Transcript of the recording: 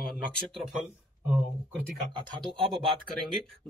नक्षत्र फल कृतिका का था। तो अब बात करेंगे।